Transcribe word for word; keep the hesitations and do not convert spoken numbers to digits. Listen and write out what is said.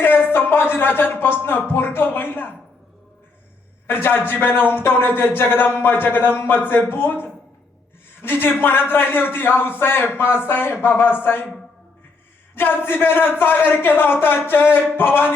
संभाजी राजांपासून पोरक व्हायला. अरे ज्या जिभेनं उमटवले होते जगदंब जगदंबचे बोध, जी जीभ म्हणत राहिली होती आऊसाहेब, मासाहेब, बाबासाहेब, ज्या जिभेनं जागर केला होता जय भवानी.